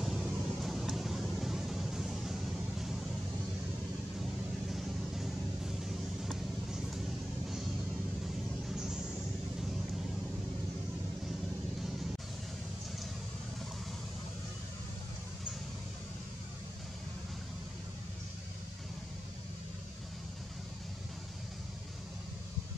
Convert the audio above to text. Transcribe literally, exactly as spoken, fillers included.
(no speech)